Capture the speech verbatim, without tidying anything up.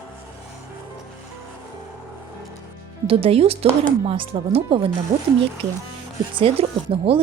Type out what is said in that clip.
Додаю сто грам масла, воно повинно бути м'яке, і цедру одного.